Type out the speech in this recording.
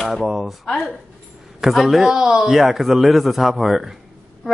Eyeballs. Cause the lid, yeah, cause the lid is the top part.